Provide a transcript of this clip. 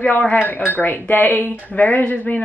Y'all are having a great day. Vera's just being